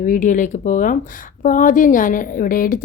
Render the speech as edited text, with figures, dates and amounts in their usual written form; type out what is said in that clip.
വീഡിയോയിലേക്ക് പോകാം. അപ്പോൾ ആദ്യം ഞാൻ ഇവിടെ എടുത്ത്